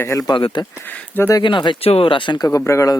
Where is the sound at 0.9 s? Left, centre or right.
Left.